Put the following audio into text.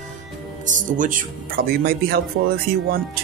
which probably might be helpful if you want